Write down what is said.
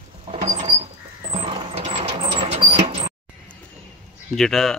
যেটা।